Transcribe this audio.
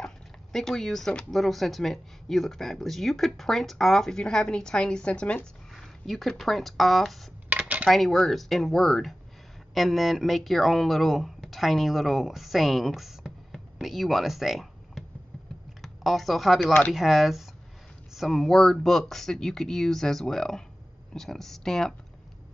I think we'll use some little sentiment. You look fabulous. You could print off, if you don't have any tiny sentiments, you could print off tiny words in Word and then make your own little tiny little sayings that you want to say. Also, Hobby Lobby has some word books that you could use as well. I'm just going to stamp.